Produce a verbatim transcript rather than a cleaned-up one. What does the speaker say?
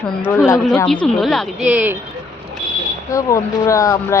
সুন্দর লাগছে। কি সুন্দর লাগছে। তো বন্ধুরা, আমরা।